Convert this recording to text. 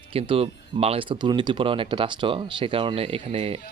কিন্তু বাংলাদেশ তো দুর্নীতিপরায়ণ একটা রাষ্ট্র, সে কারণে এখানে।